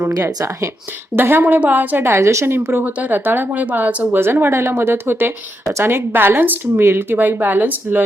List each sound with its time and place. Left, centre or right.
1.1 s a woman's voice: right
4.2 s a woman's voice: right